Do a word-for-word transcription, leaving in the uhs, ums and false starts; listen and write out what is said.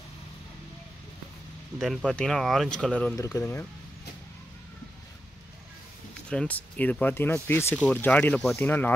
தென் பார்த்தீங்கன்னா orange colour வந்துருக்குதுங்க. Friends, இது பார்த்தீங்கன்னா பீஸுக்கு ஒரு ஜாடியில் பார்த்தீங்கன்னா.